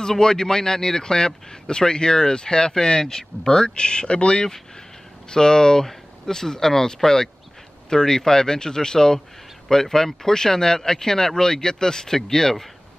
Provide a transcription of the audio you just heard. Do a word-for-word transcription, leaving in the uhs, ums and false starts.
This is a wood, you might not need a clamp. This right here is half inch birch, I believe. So this is, I don't know, it's probably like thirty-five inches or so. But if I'm pushing on that, I cannot really get this to give.